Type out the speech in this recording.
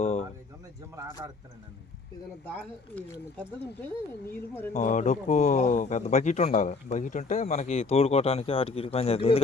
డొక్కు పెద్ద బకెట్ ఉండాలి. బకెట్ ఉంటే మనకి తోడుకోవటానికి వాటికి పని చేస్తుంది.